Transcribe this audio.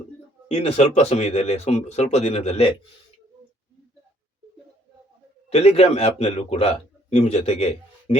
ಇನ್ನು ಸ್ವಲ್ಪ ಸಮಯದಲ್ಲೇ, ಸ್ವಲ್ಪ ದಿನದಲ್ಲೇ ಟೆಲಿಗ್ರಾಮ್ ಆ್ಯಪ್ನಲ್ಲೂ ಕೂಡ ನಿಮ್ಮ ಜೊತೆಗೆ.